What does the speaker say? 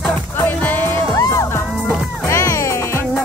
Hey.